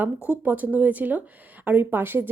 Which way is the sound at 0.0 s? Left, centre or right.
Centre.